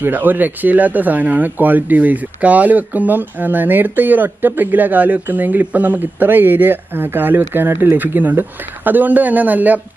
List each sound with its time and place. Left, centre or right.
0.0 s speech: right